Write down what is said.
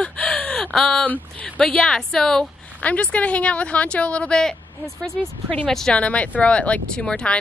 But yeah, so I'm just gonna hang out with Honcho a little bit. His Frisbee's pretty much done. I might throw it like 2 more times.